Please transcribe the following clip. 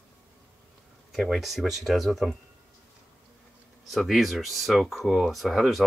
Can't wait to see what she does with them. So these are so cool. So Heather's